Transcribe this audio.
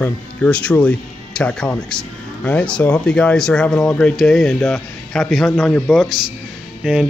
From yours truly, TAC Comics. All right, so I hope you guys are having all a great day, and happy hunting on your books. And